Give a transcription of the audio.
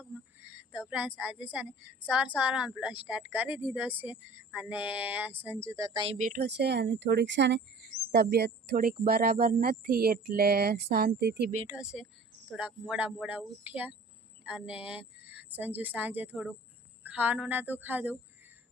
તો ફ્રેન્ડ્સ, આજે છે ને સવાર સવારમાં બ્લોગ સ્ટાર્ટ કરી દીધો છે અને સંજુ તો ત્યાં બેઠો છે અને થોડીક છે ને તબિયત થોડીક બરાબર નથી એટલે શાંતિથી બેઠો છે. થોડાક મોડા મોડા ઉઠ્યા અને સંજુ સાંજે થોડુંક ખાવાનું નહોતું ખાધું.